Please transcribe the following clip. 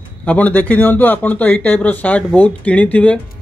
ଆପଣ ଦେଖିନିଅନ୍ତୁ, ଆପଣ ତ ଏଇ ଟାଇପ୍ର ସାର୍ଟ ବହୁତ କିଣିଥିବେ।